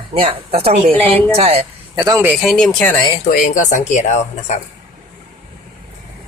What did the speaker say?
เนี่ยจะต้องเบรก เบรกแรง ใช่ จะต้องเบรกให้นิ่มแค่ไหน ตัวเองก็สังเกตเอานะครับ